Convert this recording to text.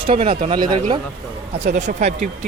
হবে না তো না লেদারগুলো? নষ্ট হবে। আচ্ছা দর্শক, 550।